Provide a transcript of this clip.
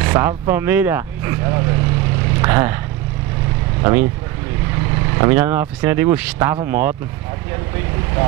Salve, família! Caminhando na oficina de Gustavo Moto.